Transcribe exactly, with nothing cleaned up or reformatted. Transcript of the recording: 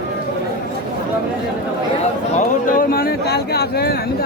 খবর টবর মানে কালকে আসেন, আমি তো।